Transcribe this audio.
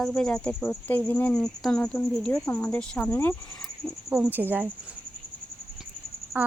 যাতে প্রত্যেক দিনের নিত্য নতুন ভিডিও তোমাদের সামনে পৌঁছে যায়।